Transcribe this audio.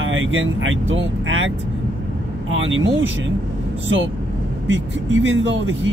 Again, I don't act on emotion. So even though he